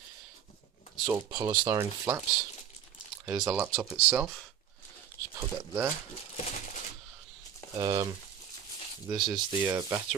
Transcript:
Sort of polystyrene flaps. Here's the laptop itself. Just put that there. This is the battery.